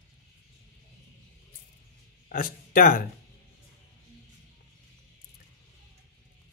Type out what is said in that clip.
Star.